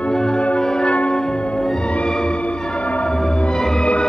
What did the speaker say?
(no speech)